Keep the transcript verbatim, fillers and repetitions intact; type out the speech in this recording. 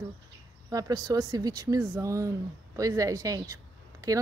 Uma pessoa se vitimizando. Pois é, gente. Quem não